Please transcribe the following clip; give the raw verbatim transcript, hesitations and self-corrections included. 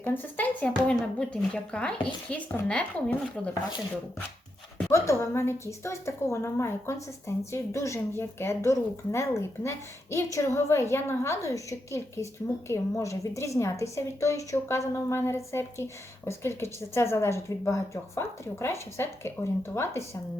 Консистенція повинна бути м'яка і тісто не повинно прилипати до рук. Готове в мене тісто, ось таку воно має консистенцію, дуже м'яке, до рук не липне. І в чергове я нагадую, що кількість муки може відрізнятися від тої, що вказано в мене рецепті, оскільки це залежить від багатьох факторів, краще все-таки орієнтуватися.